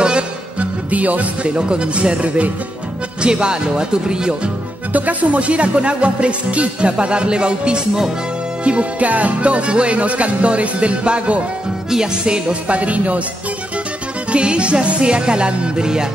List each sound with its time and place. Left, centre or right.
0.0 s music: right
0.8 s music: right
1.5 s speech: right
3.2 s speech: right
4.9 s speech: right
8.6 s music: right
11.9 s speech: centre
12.6 s music: right
14.3 s speech: right